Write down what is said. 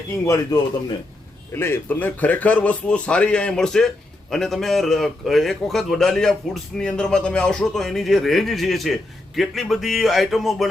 Packing વાળી જો તમને, એટલે તમને ખરેખર વસ્તુઓ સારી અહીં મળશે. અને તમે એક વખત વડાલિયા ફૂડ્સની અંદરમાં તમે આવશો તો એની જે રેન્જ જે છે, કેટલી બધી આઈટમો.